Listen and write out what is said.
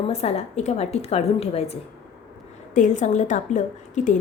मसाला एका वाटीत काढून ठेवायचे. तेल चांगलं तापलं की तेल.